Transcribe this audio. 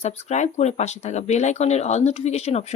Subscribe করে পাশে থাকা বেল আইকনের all notification option.